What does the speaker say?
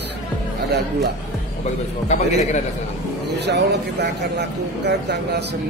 Ada gula. Kapan kira-kira dilaksanakan? Insya Allah kita akan lakukan tanggal